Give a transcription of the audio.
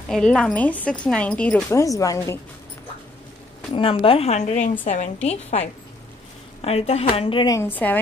எல்லாமே 690 rupees only. Number 175. அடுத்து 107.